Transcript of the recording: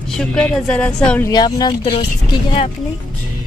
शुक्र है ज़रा सा हुलिया अपना दुरुस्त किया है आपने। जी।